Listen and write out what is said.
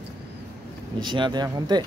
Linisin natin ng konti.